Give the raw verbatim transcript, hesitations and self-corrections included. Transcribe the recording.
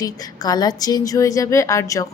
Colour change হয়ে যাবে। আর যখন।